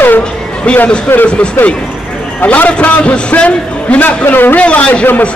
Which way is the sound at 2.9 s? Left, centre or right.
Left.